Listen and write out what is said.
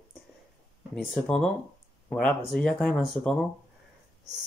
Mais cependant, voilà, parce qu'il y a quand même un cependant.